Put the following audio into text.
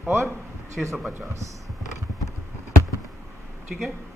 और 650, ठीक है।